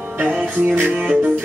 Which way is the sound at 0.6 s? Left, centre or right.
Right.